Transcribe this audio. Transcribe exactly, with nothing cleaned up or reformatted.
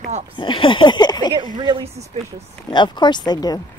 Cops. They get really suspicious. Of course they do.